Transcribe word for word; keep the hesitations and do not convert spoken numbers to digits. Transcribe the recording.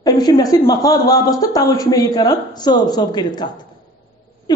أمِس چھُ مےٚ سۭتۍ مفاد وابستہٕ، تَوے چھُ مےٚ یہِ کران صٲب صٲب کٔرِتھ کتھ۔ یہِ۔